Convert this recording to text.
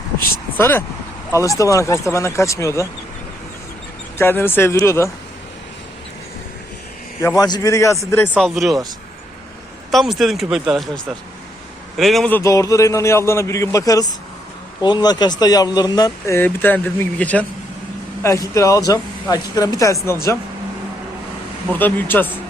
Şşt, sarı. Alıştı bana arkadaşlar, benden kaçmıyordu. Kendini sevdiriyor da. Yabancı biri gelsin direkt saldırıyorlar. Tam istediğim köpekler arkadaşlar. Reyna'mız da doğurdu. Reyna'nın yavrularına bir gün bakarız. Onun arkadaşlar yavrularından bir tane dediğim gibi geçen erkekleri alacağım. Erkeklerden bir tanesini alacağım. Burada büyüteceğiz.